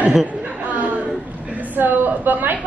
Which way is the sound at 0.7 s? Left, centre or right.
Right.